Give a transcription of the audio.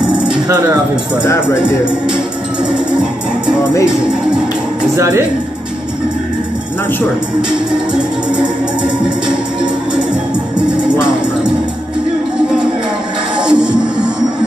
Now they're having fun. Dab right there. Oh, amazing. Is that it? I'm not sure. Wow, man.